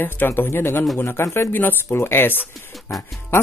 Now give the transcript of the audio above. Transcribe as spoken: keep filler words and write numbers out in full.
Contohnya dengan menggunakan Redmi Note sepuluh S. Nah, langsung